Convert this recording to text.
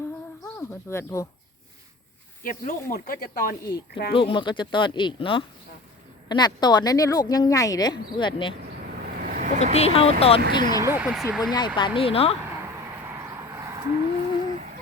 เพื่อนๆพู เก็บลูกหมดก็จะตอนอีกครั้ง ลูกมันก็จะตอนอีกเนาะ ขนาดตอนนั้นนี่ลูกยังใหญ่เด้เพื่อนเนี่ย ปกติเฮาตอนจริงนี่ลูกคนสีบ่ใหญ่ป่านนี้เนาะ